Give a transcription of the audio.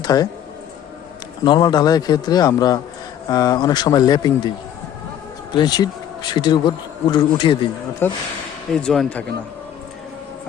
Normal ঢালাইয়ের ক্ষেত্রে আমরা অনেক সময় ল্যাপিং দিই, প্লেন শিটের উপর উঠিয়ে দিই, অর্থাৎ এই জয়েন্ট থাকে না।